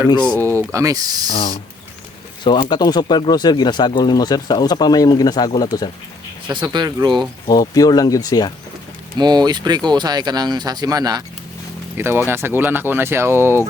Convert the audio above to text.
Grow og Amis. Ah. So ang katong Super Grow, sir, ginasagol nimo, sir. Sa unsa pa may imong ginasagol ato, sir? Sa Super Grow O pure lang gyud siya? Mo spray ko usahay kanang sa semana. Gitawag nga sagulan ako na siya og.